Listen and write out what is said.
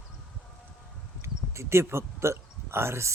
तिथे फक्त आरसा.